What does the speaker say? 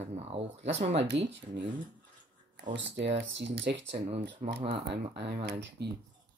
Wir auch. Lass mal den hier nehmen. Aus der Season 16 und machen wir einmal ein Spiel.